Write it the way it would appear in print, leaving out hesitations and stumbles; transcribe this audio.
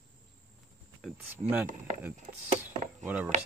It's whatever.